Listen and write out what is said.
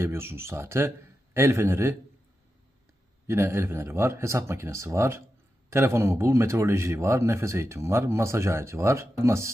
Diyebiliyorsunuz saate. El feneri. Yine el feneri var. Hesap makinesi var. Telefonumu bul, meteoroloji var, nefes eğitimi var, masaj aleti var.